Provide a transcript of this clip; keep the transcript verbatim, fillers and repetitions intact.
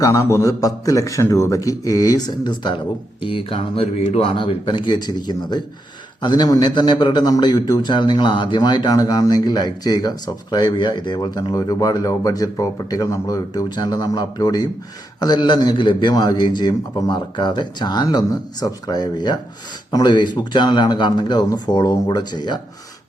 കാണാൻ പോകുന്നത് പത്ത് ലക്ഷം രൂപയ്ക്ക് ഏഴ് സെൻറ്റ് സ്ഥലവും ഈ കാണുന്ന ഒരു വീടുമാണ് വിൽപ്പനയ്ക്ക് വെച്ചിരിക്കുന്നത്. അതിന് മുന്നേ തന്നെ പറയട്ടെ, നമ്മുടെ യൂട്യൂബ് ചാനൽ നിങ്ങൾ ആദ്യമായിട്ടാണ് കാണുന്നതെങ്കിൽ ലൈക്ക് ചെയ്യുക, സബ്സ്ക്രൈബ് ചെയ്യുക. ഇതേപോലെ തന്നെയുള്ള ഒരുപാട് ലോ ബഡ്ജറ്റ് പ്രോപ്പർട്ടികൾ നമ്മൾ യൂട്യൂബ് ചാനൽ നമ്മൾ അപ്ലോഡ് ചെയ്യും. അതെല്ലാം നിങ്ങൾക്ക് ലഭ്യമാവുകയും ചെയ്യും. അപ്പം മറക്കാതെ ചാനലൊന്ന് സബ്സ്ക്രൈബ് ചെയ്യുക. നമ്മൾ ഫേസ്ബുക്ക് ചാനലാണ് കാണുന്നതെങ്കിൽ അതൊന്ന് ഫോളോവും കൂടെ ചെയ്യുക.